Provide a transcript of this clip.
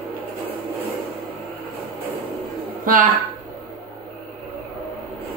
Ha!